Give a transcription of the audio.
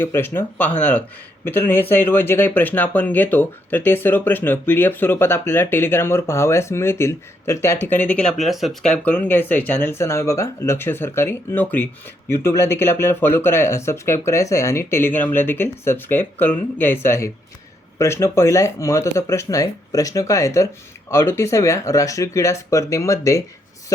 प्रश्न पाहणार आहोत. मित्रांनो, हे सर्व जे काही प्रश्न आपण घेतो, तर ते सर्व प्रश्न PDF स्वरूपात आपल्याला टेलिग्रामवर पाहावयास मिळतील. तर त्या ठिकाणी देखील आपल्याला सबस्क्राईब करून घ्यायचं आहे. चॅनलचं नाव आहे बघा, लक्ष सरकारी नोकरी. यूट्यूबला देखील आपल्याला सबस्क्राईब करायचं आहे आणि टेलिग्रामला देखील सबस्क्राईब करून घ्यायचं आहे. प्रश्न पहिला आहे, महत्त्वाचा प्रश्न आहे. प्रश्न काय आहे, तर 38व्या राष्ट्रीय क्रीडा स्पर्धेमध्ये.